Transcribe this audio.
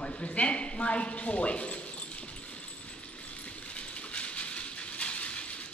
I present my toy.